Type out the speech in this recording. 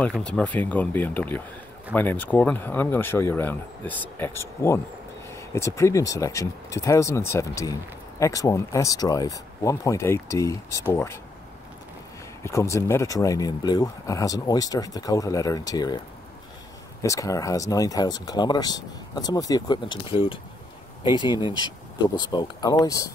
Welcome to Murphy and Gunn BMW. My name is Corbin and I'm going to show you around this X1. It's a premium selection 2017 X1 sDrive 1.8D Sport. It comes in Mediterranean blue and has an Oyster Dakota leather interior. This car has 9,000 kilometers and some of the equipment include 18-inch double spoke alloys.